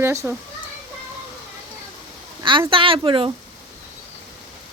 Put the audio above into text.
আসো। আজ তারপরও।